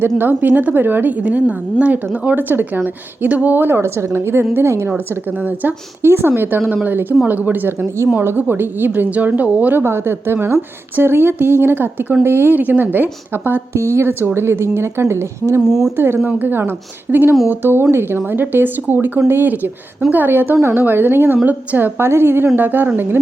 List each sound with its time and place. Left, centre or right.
0.2 s a woman's voice: right
5.4 s a woman's voice: right
9.8 s a woman's voice: right
13.7 s speech: right
15.6 s speech: centre
16.0 s a woman's voice: right